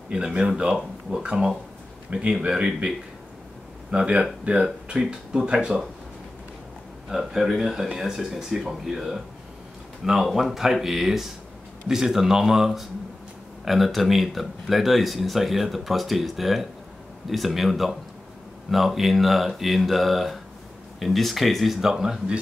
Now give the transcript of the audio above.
In a male dog will come out, making it very big. Now there are two types of perineal hernias, as you can see from here. Now one type is, this is the normal anatomy. The bladder is inside here, the prostate is there. This is a male dog. Now in this case, this dog, this